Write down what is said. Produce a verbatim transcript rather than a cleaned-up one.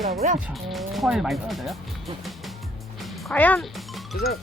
라고요? 그렇죠. 소화율 많이 떨어져요. 과연?